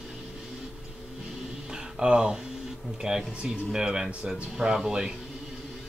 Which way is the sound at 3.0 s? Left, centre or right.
Centre.